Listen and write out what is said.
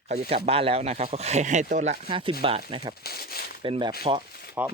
เขาจะกลับบ้านแล้วนะครับเขาขายให้ต้นละ50 บาทนะครับ เป็นแบบเพาะ